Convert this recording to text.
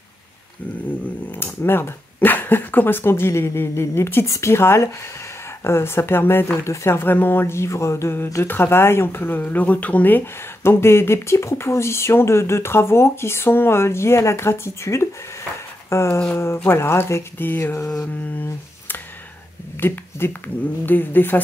Merde, comment est-ce qu'on dit les petites spirales. Ça permet de faire vraiment un livre de travail, on peut le retourner. Donc des petites propositions de travaux qui sont liés à la gratitude. Voilà, avec des